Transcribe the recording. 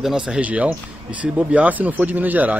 Da nossa região, e se bobear, se não for de Minas Gerais.